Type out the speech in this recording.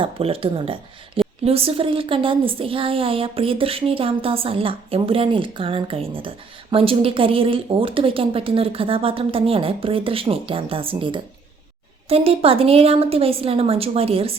പുലർത്തുന്നുണ്ട്. ലൂസിഫറിൽ കണ്ട നിസ്സഹായയായ പ്രിയദർശിനി രാംദാസ് അല്ല എമ്പുരാനിൽ കാണാൻ കഴിയുന്നത്. മഞ്ജുവിന്റെ കരിയറിൽ ഓർത്തു വയ്ക്കാൻ പറ്റുന്ന ഒരു കഥാപാത്രം തന്നെയാണ് പ്രിയദർശിനി രാംദാസിന്റേത്. തന്റെ 17-ാമത്തെ വയസ്സിലാണ് മഞ്ജു വാര്യർ.